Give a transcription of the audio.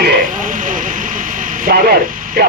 सागर.